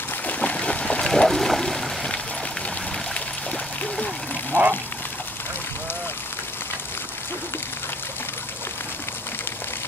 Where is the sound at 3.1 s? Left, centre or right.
Left.